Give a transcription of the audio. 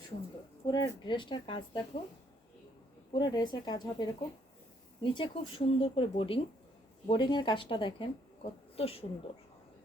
সুন্দর পুরো ড্রেসটার কাজ দেখো, পুরো ড্রেসের কাজ হবে এরকম। নিচে খুব সুন্দর করে বোর্ডিংয়ের কাজটা দেখেন কত সুন্দর।